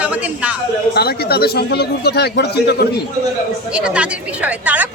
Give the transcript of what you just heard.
আমাদের না। তারা কি তাদের সংখ্যালঘুর কথা একবার চিন্তা করেনি? এটা তাদের বিষয়, তারা।